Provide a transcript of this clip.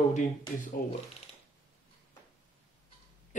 Loading is over.